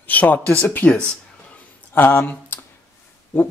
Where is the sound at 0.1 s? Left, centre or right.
Left.